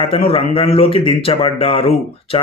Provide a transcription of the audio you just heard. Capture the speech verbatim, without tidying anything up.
అతను రంగంలోకి దించబడ్డారు.